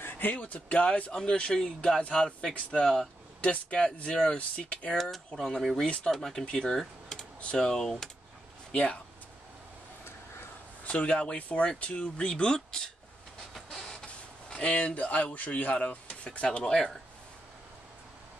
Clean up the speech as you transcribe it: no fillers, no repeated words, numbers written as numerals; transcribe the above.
Hey, what's up guys? I'm going to show you guys how to fix the Diskette 0 seek error. Hold on, let me restart my computer. So, yeah. So we gotta wait for it to reboot. And I will show you how to fix that little error.